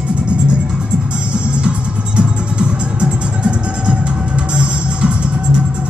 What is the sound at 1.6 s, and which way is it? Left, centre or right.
Music, centre.